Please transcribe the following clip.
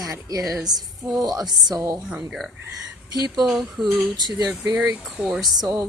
That is full of soul hunger. People who, to their very core soul